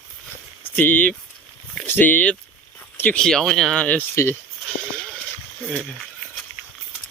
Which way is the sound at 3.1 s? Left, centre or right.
Centre.